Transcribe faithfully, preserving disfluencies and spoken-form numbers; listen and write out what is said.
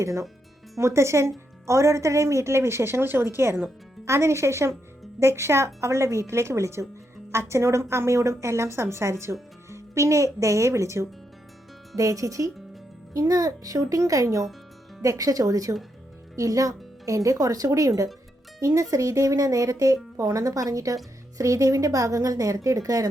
ഇരുന്നു. മുത്തശ്ശൻ ഓരോരുത്തരുടെയും വീട്ടിലെ വിശേഷങ്ങൾ ചോദിക്കുകയായിരുന്നു. അതിനുശേഷം ദക്ഷ അവളുടെ വീട്ടിലേക്ക് വിളിച്ചു. അച്ഛനോടും അമ്മയോടും എല്ലാം സംസാരിച്ചു. പിന്നെ ദയയെ വിളിച്ചു. ദയ ചേച്ചി, ഇന്ന് ഷൂട്ടിംഗ് കഴിഞ്ഞോ? ദക്ഷ ചോദിച്ചു. ഇല്ല, എന്റെ കുറച്ചുകൂടിയുണ്ട്. ഇന്ന് ശ്രീദേവിനെ നേരത്തെ പോണെന്ന് പറഞ്ഞിട്ട് ശ്രീദേവിന്റെ ഭാഗങ്ങൾ നേരത്തെ എടുക്കുകയായിരുന്നു.